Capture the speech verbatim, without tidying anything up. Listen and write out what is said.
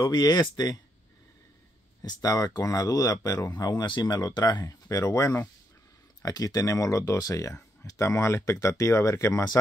Yo vi este, estaba con la duda, pero aún así me lo traje. Pero bueno, aquí tenemos los doce ya. Estamos a la expectativa a ver qué más.